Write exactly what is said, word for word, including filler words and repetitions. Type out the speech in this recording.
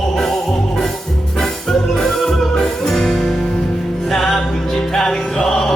나쁜 짓 하는 거.